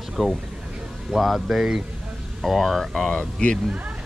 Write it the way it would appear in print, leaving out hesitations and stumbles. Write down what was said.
Mexico while they are getting